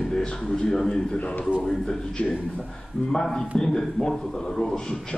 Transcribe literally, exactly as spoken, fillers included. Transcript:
Esclusivamente dalla loro intelligenza, ma dipende molto dalla loro socialità.